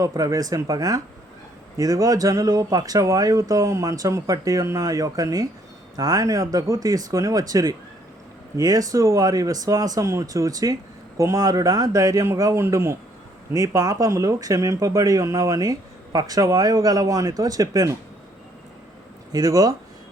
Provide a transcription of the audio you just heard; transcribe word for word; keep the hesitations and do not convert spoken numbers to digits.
ప్రవేశింపగా, ఇదిగో జనులు పక్షవాయువుతో మంచము పట్టి ఉన్న యొకని ఆయన యొద్దకు తీసుకొని వచ్చిరి. యేసు వారి విశ్వాసము చూచి, కుమారుడా, ధైర్యముగా ఉండుము, నీ పాపములు క్షమింపబడి ఉన్నవని పక్షవాయువు గలవానితో చెప్పెను. ఇదిగో.